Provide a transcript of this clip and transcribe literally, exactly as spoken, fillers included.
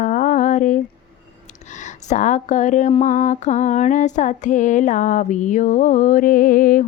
રે. સાકર માખણ સાથે લાવ્યો રે.